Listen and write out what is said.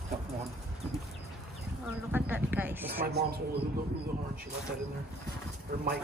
Got one. Oh, look at that, guys. That's my mom's old Uga horn. She left that in there. Or my.